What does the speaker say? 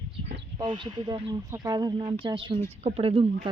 पाऊस येतो त्यामुळे सकाळ धरून आमच्या अश्विनीचे कपडे धुवून.